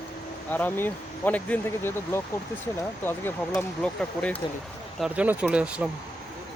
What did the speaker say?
আর আমি অনেক দিন থেকে যেহেতু ব্লগ করতেছি না, তো আজকে ভাবলাম ব্লগটা করেই ফেলি, তার জন্য চলে আসলাম।